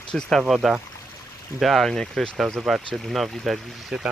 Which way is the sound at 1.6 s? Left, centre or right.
Centre.